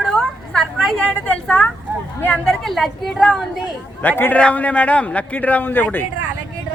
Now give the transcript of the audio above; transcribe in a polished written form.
Surprise ఏంటో తెలుసా? మీ అందరికి లక్కీ డ్రా ఉంది. లక్కీ డ్రా ఉంది madam, lucky draw ఉంది ఒకటి. Lucky draw.